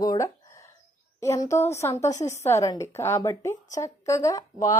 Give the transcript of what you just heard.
కూడా ఎంతో సంతసిస్తారండి. కాబట్టి చక్కగా.